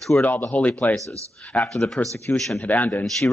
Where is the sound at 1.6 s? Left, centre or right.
Centre.